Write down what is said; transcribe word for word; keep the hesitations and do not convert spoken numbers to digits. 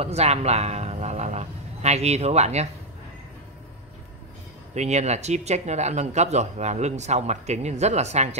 Vẫn RAM là là là, là hai gi ga thôi các bạn nhé. Tuy nhiên là chip check nó đã nâng cấp rồi và lưng sau mặt kính nên rất là sang.